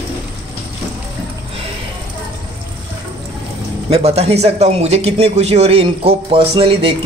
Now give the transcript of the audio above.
मैं बता नहीं सकता हूँ मुझे कितनी खुशी हो रही है इनको पर्सनली देख के।